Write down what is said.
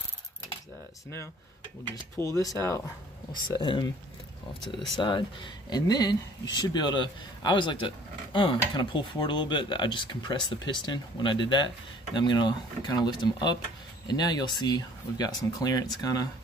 There's that. So now we'll just pull this out. We'll set him off to the side, and then you should be able to, I always like to kind of pull forward a little bit. I just compressed the piston when I did that, and I'm gonna kind of lift them up, and now you'll see we've got some clearance kind of.